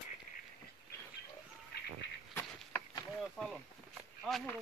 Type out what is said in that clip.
Bă, salon. A, nu.